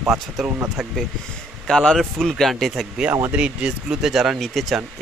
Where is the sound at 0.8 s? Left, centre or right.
Centre.